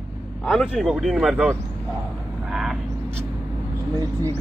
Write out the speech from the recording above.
Anochinjwa kudini mari dzawo? Zvinoitika.